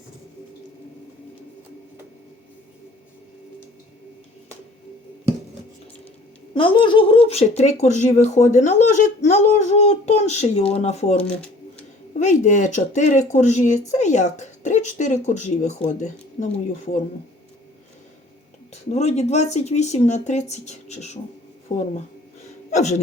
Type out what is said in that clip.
Наложу грубше, три коржі виходить, наложу тонше його на форму. Вийде 4 коржі. Це як? 3-4 коржі виходить на мою форму. Тут вроді 28 на 30 чи що форма. Я вже не